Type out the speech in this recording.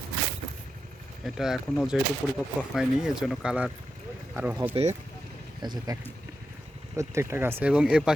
এটা এখনও যেহেতু পরিপক্ক হয়নি, এর জন্য কালার আরও হবে। এই যে দেখেন প্রত্যেকটা গাছে, এবং এ পাশে।